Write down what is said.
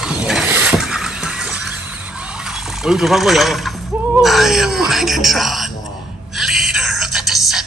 我要做翻嗰個樣啊！ I am Megatron, leader of the.